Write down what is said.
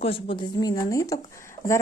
Також буде зміна ниток. Зараз.